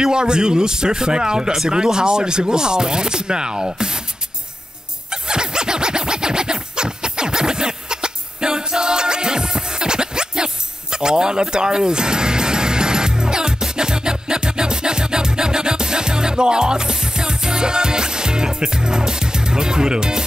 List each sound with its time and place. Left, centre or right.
0.0 s speech: right
5.1 s music: right